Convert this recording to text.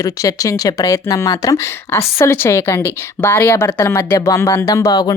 చర్చించే ప్రయత్నం మాత్రం అస్సలు చేయకండి. భార్యాభర్తల మధ్య బంధం.